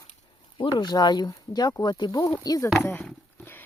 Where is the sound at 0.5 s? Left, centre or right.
Left.